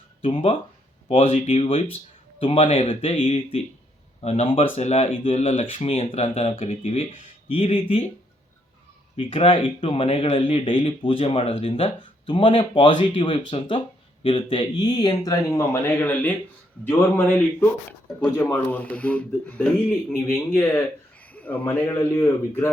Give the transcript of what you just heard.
ತುಂಬ positive vibes ತುಂಬಾ ಇರುತ್ತೆ. ಈ ರೀತಿ ನಂಬರ್ಸ್ ಎಲ್ಲ, ಇದು ಎಲ್ಲ ಲಕ್ಷ್ಮೀ ಯಂತ್ರ ಅಂತ ನಾವು ಕರಿತೀವಿ. ಈ ರೀತಿ ವಿಗ್ರಹ ಇಟ್ಟು ಮನೆಗಳಲ್ಲಿ ಡೈಲಿ ಪೂಜೆ ಮಾಡೋದ್ರಿಂದ ತುಂಬಾ ಪಾಸಿಟಿವ್ ವೈಬ್ಸ್ ಅಂತೂ ಇರುತ್ತೆ. ಈ ಯಂತ್ರ ನಿಮ್ಮ ಮನೆಗಳಲ್ಲಿ ದೇವ್ರ ಮನೇಲಿ ಇಟ್ಟು ಪೂಜೆ ಮಾಡುವಂಥದ್ದು. ಡೈಲಿ ನೀವು ಹೆಂಗೆ ಮನೆಗಳಲ್ಲಿ ವಿಗ್ರಹ.